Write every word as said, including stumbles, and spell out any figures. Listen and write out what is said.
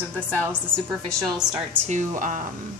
Of the cells, the superficial, start to um,